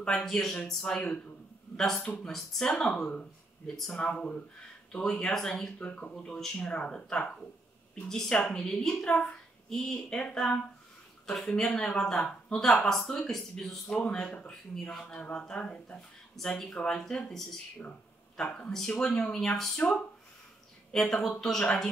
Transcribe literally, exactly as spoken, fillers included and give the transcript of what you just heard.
Поддерживать свою эту доступность ценовую или ценовую, то я за них только буду очень рада. Так, пятьдесят миллилитров, и это парфюмерная вода. Ну да, по стойкости, безусловно, это парфюмированная вода. Это Zadig Voltaire, This is Her. Так, на сегодня у меня все. Это вот тоже один.